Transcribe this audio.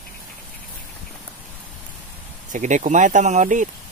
Segede kumaha eta, Mang Odit?